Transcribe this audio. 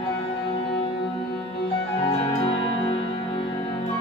(no speech)